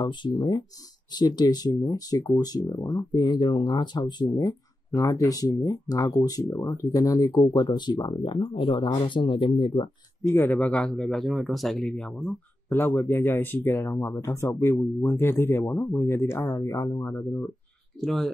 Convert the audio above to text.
6ရှိမယ်81ရှိမယ်89ရှိမယ်ပေါ့နော်။ပြီးရင်ကျွန်တော်56ရှိမယ်51ရှိမယ်59ရှိမယ်ပေါ့နော်။ဒီကဏ္ဍလေး9ကွက်တော့ရှိပါမယ်ဗျာနော်။အဲ့တော့ဒါကတော့15မိနစ်အတွက်ပြီးခဲ့တဲ့ဘက်ကဆိုလည်းဗျာကျွန်တော်ရဲ့ drop site ကလေးတွေကပေါ့နော်ဘလောက်ပဲပြန်ကြရရှိခဲ့တဲ့တော့မှပဲတောက်လျှောက်ပေးဝင်ခဲ့သေးတယ်ပေါ့နော်။ဝင်ခဲ့သေးတယ်။အဲ့ဒါတွေအားလုံးကတော့ကျွန်တော်